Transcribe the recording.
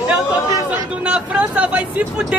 Eu tô pisando na França, vai se fuder.